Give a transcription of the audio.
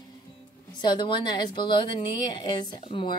So the one that is below the knee is more